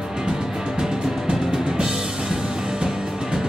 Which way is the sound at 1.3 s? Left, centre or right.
Right.